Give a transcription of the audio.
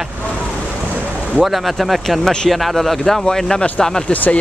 ولم أتمكن مشيا على الأقدام، وإنما استعملت السيارة.